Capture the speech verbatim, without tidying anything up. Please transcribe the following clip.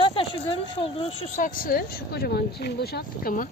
Zaten şu görmüş olduğunuz şu saksı, şu kocaman, şimdi boşalttık ama.